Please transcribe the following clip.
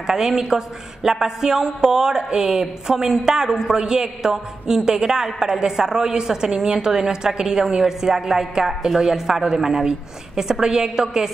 Académicos, la pasión por fomentar un proyecto integral para el desarrollo y sostenimiento de nuestra querida Universidad Laica Eloy Alfaro de Manabí. Este proyecto que